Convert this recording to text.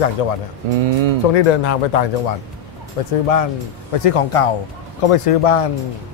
ต่างจังหวัดเนี่ย ช่วงนี้เดินทางไปต่างจังหวัด ไปซื้อบ้านไปซื้อของเก่า ก็ไปซื้อบ้าน